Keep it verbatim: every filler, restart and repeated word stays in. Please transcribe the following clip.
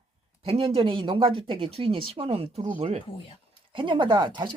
백 년 전에 이 농가주택의 주인이 심어놓은 두릅을 뭐야? 해년마다 자식.